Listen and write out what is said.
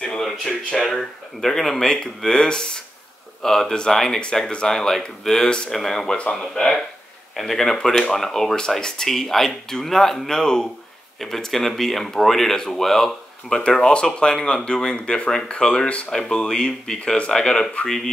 Save a little chitter chatter. They're gonna make this design, exact design like this, and then what's on the back, and they're gonna put it on an oversized tee. I do not know if it's gonna be embroidered as well, but they're also planning on doing different colors, I believe, because I got a preview.